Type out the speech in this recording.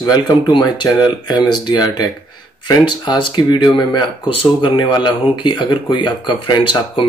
Welcome to my channel MSDR Tech. Friends, आज की video में मैं आपको शो करने वाला हूं कि अगर कोई आपका फ्रेंड्स आपको